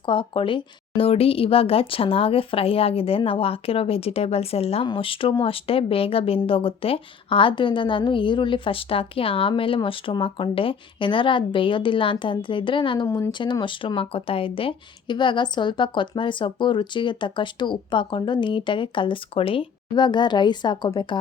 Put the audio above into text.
ಹಾಕ್ಕೊಳ್ಳಿ. ನೋಡಿ, ಇವಾಗ ಚೆನ್ನಾಗಿ ಫ್ರೈ ಆಗಿದೆ ನಾವು ಹಾಕಿರೋ ವೆಜಿಟೇಬಲ್ಸ್ ಎಲ್ಲ. ಮಶ್ರೂಮು ಅಷ್ಟೇ ಬೇಗ ಬೆಂದೋಗುತ್ತೆ. ಆದ್ದರಿಂದ ನಾನು ಈರುಳ್ಳಿ ಫಸ್ಟ್ ಹಾಕಿ ಆಮೇಲೆ ಮಶ್ರೂಮ್ ಹಾಕ್ಕೊಂಡೆ. ಏನಾರು ಅದು ಬೇಯೋದಿಲ್ಲ ಅಂತಂದಿದ್ರೆ ನಾನು ಮುಂಚೆನೇ ಮಶ್ರೂಮ್ ಹಾಕೋತಾ ಇದ್ದೆ. ಇವಾಗ ಸ್ವಲ್ಪ ಕೊತ್ತಂಬರಿ ಸೊಪ್ಪು, ರುಚಿಗೆ ತಕ್ಕಷ್ಟು ಉಪ್ಪು ಹಾಕ್ಕೊಂಡು ನೀಟಾಗಿ ಕಲಿಸ್ಕೊಳ್ಳಿ. ಇವಾಗ ರೈಸ್ ಹಾಕೋಬೇಕಾ.